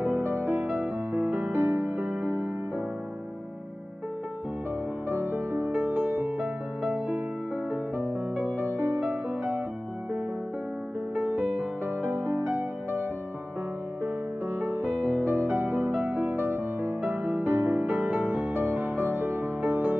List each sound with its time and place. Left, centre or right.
0.2 s music: right
5.1 s music: right
5.7 s music: right
11.1 s music: right
12.0 s music: right
14.6 s music: right
19.6 s music: right